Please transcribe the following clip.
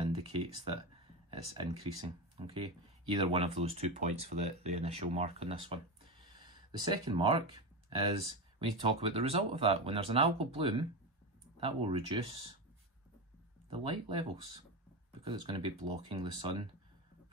Indicates that it's increasing, okay? Either one of those 2 points for the initial mark on this one. The second mark is we need to talk about the result of that. When there's an algal bloom, that will reduce the light levels because it's going to be blocking the sun.